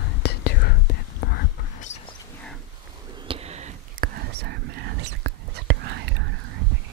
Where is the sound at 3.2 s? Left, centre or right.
Right.